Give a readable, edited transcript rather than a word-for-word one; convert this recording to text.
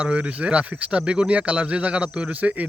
হয়ে রয়েছে, গ্রাফিক্সটা begonia colour যে জায়গাটা তৈরি হয়েছে, এই।